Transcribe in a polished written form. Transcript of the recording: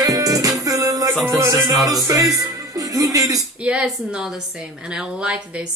Something's just not the same. Yeah, it's not the same, and I like this.